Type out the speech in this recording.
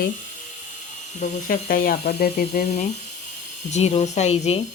बघू शकता, या पद्धतीने मी 0 साईज आहे.